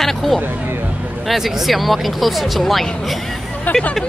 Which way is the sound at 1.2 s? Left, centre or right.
Centre.